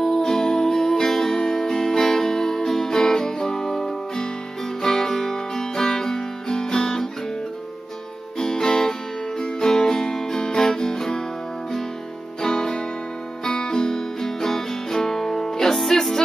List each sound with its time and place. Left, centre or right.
0.2 s music: centre
8.4 s music: left
12.4 s music: left